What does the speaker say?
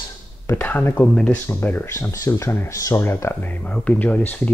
Botanical Medicinal Bitters. I'm still trying to sort out that name. I hope you enjoy this video.